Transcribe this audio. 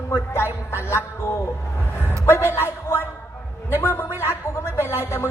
หมดใจมึงตัดรักกู ไม่เป็นไรควร ในเมื่อมึงไม่รักกูก็ไม่เป็นไรแต่มึง